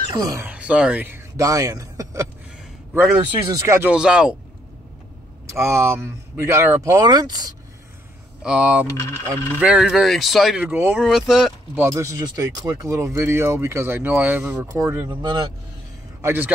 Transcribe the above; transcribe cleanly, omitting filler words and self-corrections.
Sorry, dying. Regular season schedule is out. We got our opponents. I'm very, very excited to go over with it, but this is just a quick little video because I know I haven't recorded in a minute. I just got